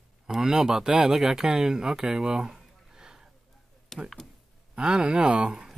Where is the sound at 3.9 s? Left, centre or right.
Centre.